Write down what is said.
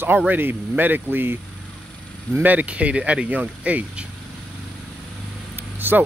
Already medically medicated at a young age. So